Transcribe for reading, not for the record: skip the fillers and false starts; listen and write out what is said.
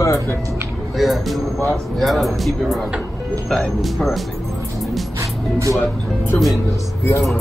Perfect. Yeah. You know, boss? Yeah, man. Keep it rocking. The timing perfect. You do it tremendous. Yeah, man.